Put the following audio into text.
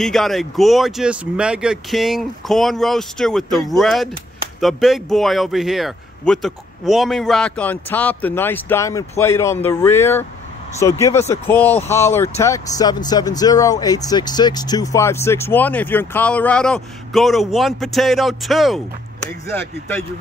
He got a gorgeous Mega King corn roaster with the red, the big boy over here, with the warming rack on top, the nice diamond plate on the rear. So give us a call, holler, text 770-866-2561. If you're in Colorado, go to 1 Potato 2. Exactly. Thank you.